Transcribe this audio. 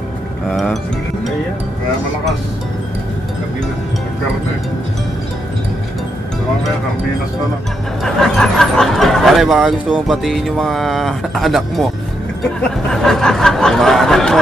Ah. Kaya malakas. Karne. So mamaya, karninas na lang. Pare, baka gusto mo batiin yung mga anak mo. Yung mga anak mo.